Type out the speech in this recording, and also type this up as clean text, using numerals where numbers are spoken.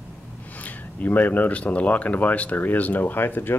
You may have noticed on the locking device there is no height adjustment.